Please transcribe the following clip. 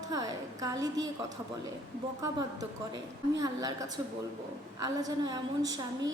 কথায় গালি দিয়ে কথা বলে, বকাবাদ্য করে। আমি আল্লাহর কাছে বলবো, আল্লাহ যেন এমন স্বামী।